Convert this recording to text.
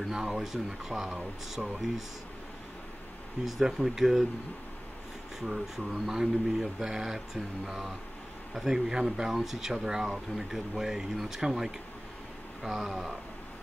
Not always in the clouds. So he's definitely good for reminding me of that, and I think we kind of balance each other out in a good way. You know, it's kind of like